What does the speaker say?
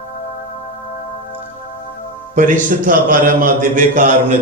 പരിശുദ്ധ പരമ ദിവ്യകാരുണ്യ.